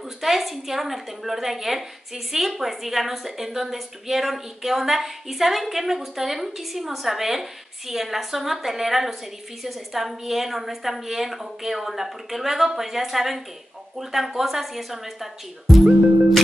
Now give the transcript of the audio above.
¿Ustedes sintieron el temblor de ayer? Si sí, pues díganos en dónde estuvieron y qué onda. Y ¿saben qué? Me gustaría muchísimo saber si en la zona hotelera los edificios están bien o no están bien o qué onda, porque luego pues ya saben que ocultan cosas y eso no está chido.